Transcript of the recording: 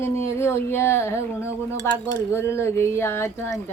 নিয়ে ওইয়া হে গুনো গুনো বাগ গড়ি গড়ি লই গিয়ে আয় তো।